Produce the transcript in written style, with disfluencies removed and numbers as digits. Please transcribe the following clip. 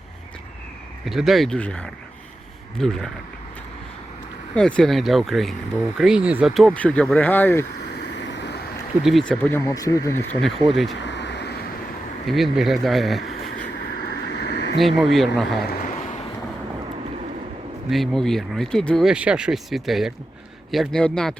Виглядає дуже гарно. Дуже гарно. Але це не для України, бо в Україні затопчуть, обригають. Тут, дивіться, по ньому абсолютно ніхто не ходить. І він виглядає неймовірно гарно. Неймовірно. І тут весь час щось цвіте. Як не одна, то